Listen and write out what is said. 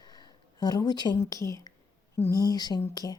Рученьки, ніженьки.